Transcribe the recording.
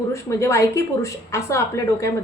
पुरुष म्हणजे वायकी पुरुष असं आपल्या डोक्यामध्ये.